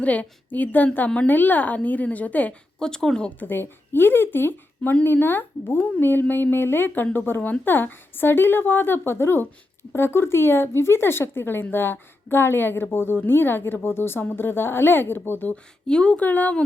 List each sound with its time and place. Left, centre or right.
0.0 s a woman's voice: centre
2.7 s speech: centre
3.4 s a woman's voice: left
15.9 s speech: centre